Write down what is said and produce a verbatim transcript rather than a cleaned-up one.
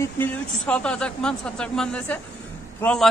Million uch yuz xalta olacakman, satacakman desa, Turon.